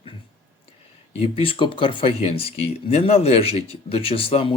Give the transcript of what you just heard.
Єпіскоп Карфагенський, не належить до числа.